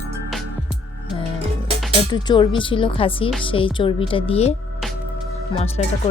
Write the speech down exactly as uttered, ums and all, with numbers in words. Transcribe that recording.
একটু চর্বি ছিল খাসির, সেই চর্বিটা দিয়ে মশলাটা।